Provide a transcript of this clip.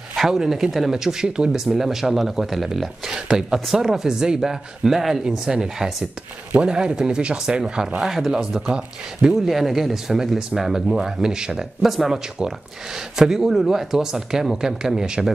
حاول انك انت لما تشوف شيء تقول بسم الله ما شاء الله لا قوة الا بالله. طيب اتصرف إزاي بقى مع الإنسان الحاسد؟ وأنا عارف ان في شخص عينه حارة. أحد الأصدقاء بيقول لي أنا جالس في مجلس مع مجموعة من الشباب بسمع ماتش كورة، فبيقولوا الوقت وصل كام وكام كام يا شباب.